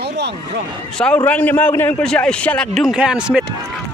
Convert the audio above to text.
Sawrang ni mau kane pyrshah Shalak Duncan Smith.